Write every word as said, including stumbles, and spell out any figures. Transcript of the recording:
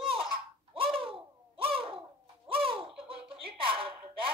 Воу, воу, воу, чтобы он подлетал, да.